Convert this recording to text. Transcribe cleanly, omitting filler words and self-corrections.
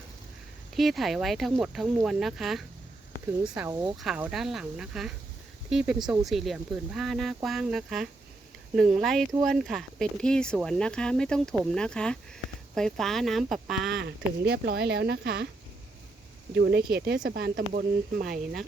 ที่ถ่ายไว้ทั้งหมดทั้งมวลนะคะ ถึงเสาขาวด้านหลังนะคะ ที่เป็นทรงสี่เหลี่ยมผืนผ้าหน้ากว้างนะคะ1 ไร่ถ้วนค่ะ เป็นที่สวนนะคะ ไม่ต้องถมนะคะ ไฟฟ้าน้ำประปาถึงเรียบร้อยแล้วนะคะ อยู่ในเขตเทศบาลตำบลใหม่นะคะ